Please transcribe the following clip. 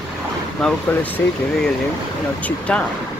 Ma quelle city really, città.